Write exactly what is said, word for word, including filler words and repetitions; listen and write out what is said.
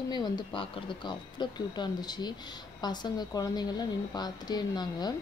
வந்து பார்க்குறதுக்கு அவ்வளோ க்யூட்டாக இருந்துச்சு. பசங்க குழந்தைங்கள்லாம் நின்று பார்த்துட்டே இருந்தாங்க.